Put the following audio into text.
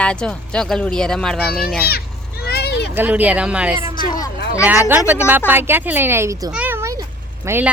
આ જો જો ગલુડિયા રમાડવા મહિના, ગલુડિયા રમાડે છે. એટલે આ ગણપતિ બાપા ક્યાંથી લઈને આવી તું? મહિલા.